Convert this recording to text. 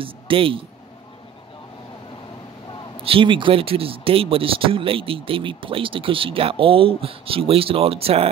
Day. She regretted to this day, but it's too late. They replaced her because she got old. She wasted all the time.